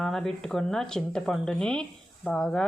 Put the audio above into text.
నానబెట్టుకున్న చింతపండుని బాగా.